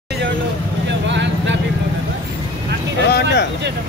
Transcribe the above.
વાહન ટ્રાફિક.